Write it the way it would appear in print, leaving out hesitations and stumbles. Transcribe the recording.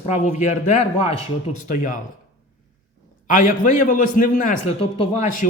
Справу в ЄРДР, ваші отут стояли. А як виявилось, не внесли. Тобто ваші.